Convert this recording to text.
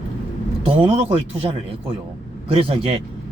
돈으로 거의 투자를 했고요. 그래서 이제